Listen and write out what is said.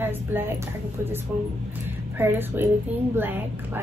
That's black. I can put this one, pair this with anything black.